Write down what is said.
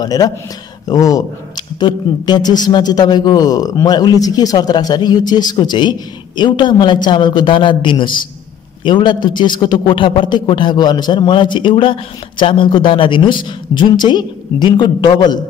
भनेर हो। त्यो त्यहाँ चेसमा चाहिँ तपाईँको उसले चाहिँ के शर्त राख्छ अरे, यो चेसको चाहिँ एउटा मलाई चामलको दाना दिनुहोस्, एउटा त्यो चेसको त्यो कोठा प्रत्येक कोठाको अनुसार मलाई चाहिँ एउटा चामलको दाना दिनुहोस् जुन चाहिँ दिनको डबल।